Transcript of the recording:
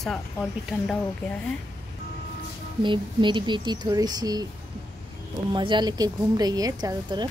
और भी ठंडा हो गया है। मेरी बेटी थोड़ी सी मज़ा लेके घूम रही है चारों तरफ।